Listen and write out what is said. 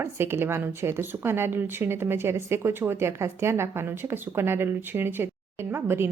પણ શેકી લેવાનું છે. તો સૂકા નારિયેળનું છીણને તમે જ્યારે શેકો છો ત્યારે ખાસ ધ્યાન રાખવાનું છે કે સૂકા નારિયેળનું છીણ છે તેમાં બળી.